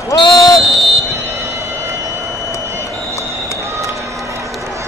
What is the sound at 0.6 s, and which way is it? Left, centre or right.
Buzzer, centre.